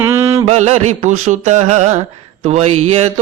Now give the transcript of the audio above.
బలరిపుసుతః త్వయ్యతో.